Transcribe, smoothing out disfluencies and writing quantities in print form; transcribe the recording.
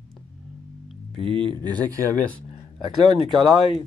Puis les écrevisses. Fait que là, Nikolai,